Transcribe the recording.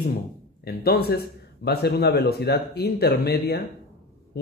Entonces va a ser una velocidad intermedia.